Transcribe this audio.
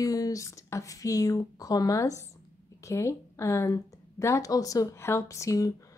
Used a few commas, okay, and that also helps you